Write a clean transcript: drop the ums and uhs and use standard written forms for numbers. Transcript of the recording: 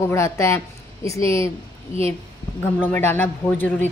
को बढ़ाता है, इसलिए ये गमलों में डालना बहुत ज़रूरी।